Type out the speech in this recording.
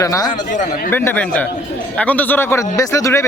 না, বেনটা বেনটা এখন তো জোড়া করে বেচলে দুটোই।